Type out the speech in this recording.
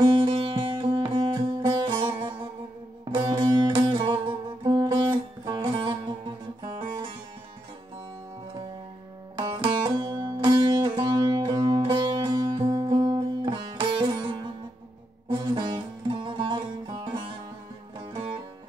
(no speech)